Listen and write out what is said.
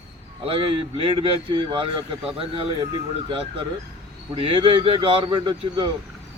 అలాగే ఈ blade batch వారి యొక్క తతంగాలు అన్నీ కూడా చేస్తారు. ఇప్పుడు ఏదైతే గవర్నమెంట్ వచ్చిందో